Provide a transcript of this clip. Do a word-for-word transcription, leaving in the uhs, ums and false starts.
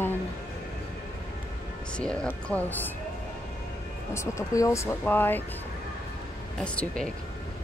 See it up close. That's what the wheels look like. That's too big.